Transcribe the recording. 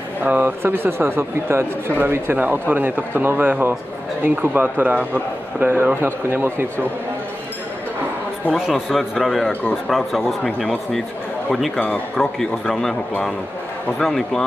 Chcel by som sa vás opýtať, čo vravíte na otvorenie tohto nového inkubátora pre Rožňavskú nemocnicu. Spoločnosť Svet zdravia ako správca 8 nemocníc podniká kroky ozdravného plánu. Ozdravný plán